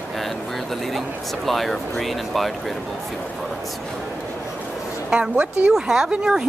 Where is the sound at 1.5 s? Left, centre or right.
Centre.